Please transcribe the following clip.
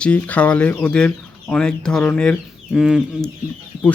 খাওয়ালে ওদের অনেক ধরনের।